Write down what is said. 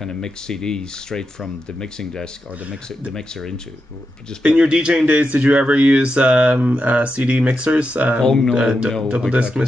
Kind of mix CDs straight from the mixing desk or the mixer into. Just in your DJing days, did you ever use CD mixers? Oh no, no. Double disc.